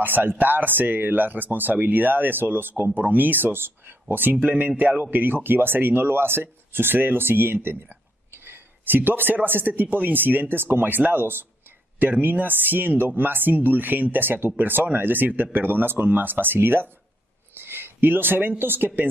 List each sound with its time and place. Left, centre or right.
0.0 s speech: right